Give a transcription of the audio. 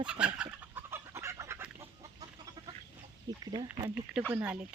मस्त वाटतं. इकडं आणि इकडं पण आलेत.